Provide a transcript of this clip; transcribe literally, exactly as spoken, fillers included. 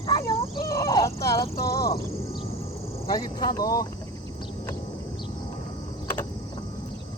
아, 여기. 알았다, 알았어. 다시 타, 너.